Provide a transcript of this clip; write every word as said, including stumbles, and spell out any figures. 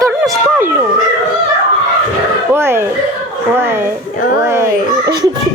Turun спальню. Ой, ой, ой.